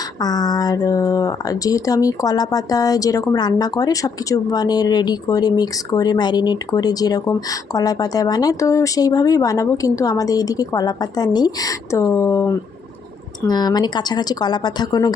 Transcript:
আর যেহেতু আমি কলা পাতায় যেরকম রান্না করে সব কিছু মানে রেডি করে মিক্স করে ম্যারিনেট করে যেরকম কলা পাতায় বানায়, তো সেইভাবেই বানাবো। কিন্তু আমাদের এদিকে কলা পাতা নেই, তো মানে কাছাকাছি কলা পাতা কোনো।